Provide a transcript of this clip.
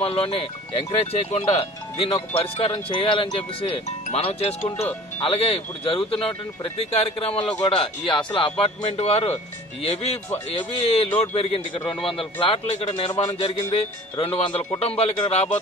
లోని ఎంకరేజ్ చేయకుండా దీన్ని ఒక పరిష్కారం చేయాలని చెప్పేసి మనం చేసుకుంటూ, అలాగే ఇప్పుడు జరుగుతున్నటువంటి ప్రతి కార్యక్రమంలో కూడా ఈ అసలు అపార్ట్మెంట్ వారు heavy heavy load పెరిగింది. ఇక్కడ 200 ఫ్లాట్లు ఇక్కడ నిర్మాణం జరిగింది. 200 కుటుంబాలు ఇక్కడ రాబోతున్నాయి.